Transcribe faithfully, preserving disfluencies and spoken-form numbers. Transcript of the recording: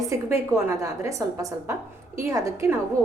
ಸಿಗಬೇಕು ಅನ್ನೋದಾದರೆ ಸ್ವಲ್ಪ ಸ್ವಲ್ಪ ಈ ಹದಕ್ಕೆ ನಾವು.